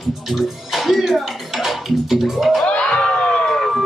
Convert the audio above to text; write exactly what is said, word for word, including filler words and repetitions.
Yeah.